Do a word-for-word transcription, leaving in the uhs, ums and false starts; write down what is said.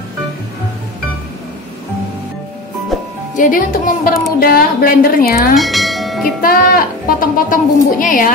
Jadi untuk mempermudah blendernya, kita potong-potong bumbunya ya.